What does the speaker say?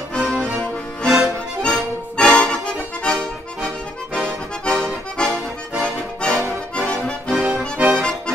(no speech)